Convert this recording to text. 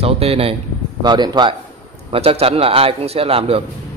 6T này vào điện thoại, và chắc chắn là ai cũng sẽ làm được.